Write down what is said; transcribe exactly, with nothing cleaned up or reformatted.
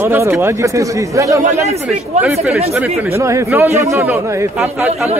No, no, no. Why do you confuse Let, let, let, let me finish. Let me finish. Let me finish. We're not here for No, no, no, no. We're not here for I'm, I, I'm